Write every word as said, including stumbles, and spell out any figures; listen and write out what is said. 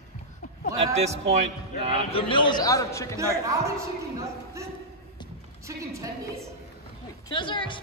At this point, nah. The mill is out of chicken nuggets. They're out of chicken nuggets. Chicken tendies? Those are.